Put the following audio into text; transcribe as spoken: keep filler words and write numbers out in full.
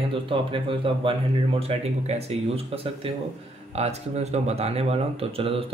दोस्तों अपने फ़ोन दोस्तों आप one handed mode setting को कैसे यूज़ कर सकते हो, आज के दोस्तों बताने वाला हूँ। तो चलो दोस्तों।